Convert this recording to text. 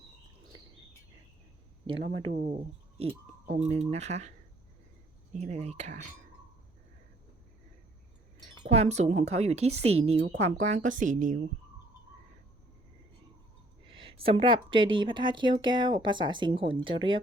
เดี๋ยวเรามาดูอีกองค์หนึ่งนะคะ นี่เลยค่ะ ความสูงของเขาอยู่ที่ 4 นิ้ว ความกว้างก็ 4 นิ้วสำหรับเจดีย์พระธาตุเขี้ยวแก้ว ภาษาสิงหลจะเรียก